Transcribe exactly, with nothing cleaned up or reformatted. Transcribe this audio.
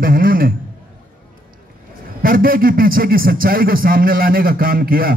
बहनों ने पर्दे के पीछे की सच्चाई को सामने लाने का काम किया।